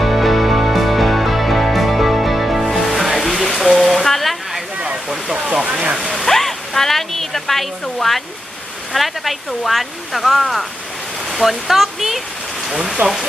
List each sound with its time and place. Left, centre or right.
0.0 s music: centre
5.0 s a sound: centre
6.2 s music: centre
8.9 s speech: centre
13.0 s speech: right